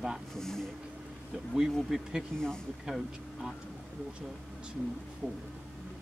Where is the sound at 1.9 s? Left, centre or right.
Centre.